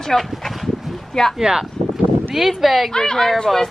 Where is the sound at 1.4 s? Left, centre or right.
Right.